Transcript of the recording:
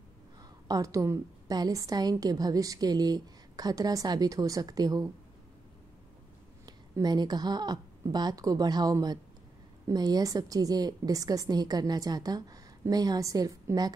और तुम पैलेस्टाइन के भविष्य के लिए खतरा साबित हो सकते हो। मैंने कहा, अब बात को बढ़ाओ मत, मैं यह सब चीज़ें डिस्कस नहीं करना चाहता। मैं यहाँ सिर्फ मैक।